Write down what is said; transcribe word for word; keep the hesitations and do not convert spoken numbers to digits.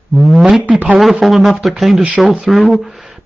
might be powerful enough to kind of show through.